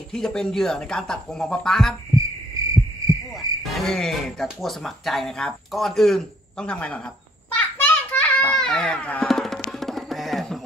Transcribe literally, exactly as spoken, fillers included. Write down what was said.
ที่จะเป็นเหยื่อในการตัดผมของป๊าป๊าครับ นี่จากกลัวสมัครใจนะครับก่อนอื่นต้องทำไงก่อนครับ ปะแป้งค่ะ ปะแป้งค่ะ ปะแป้ง